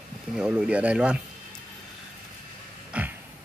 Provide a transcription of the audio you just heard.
Thương hiệu nội địa Đài Loan.